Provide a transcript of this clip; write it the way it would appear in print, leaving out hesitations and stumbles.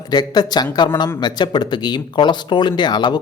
രക്തചംക്രമണം മെച്ചപ്പെടുത്തുകയും കൊളസ്ട്രോളിന്റെ അളവ്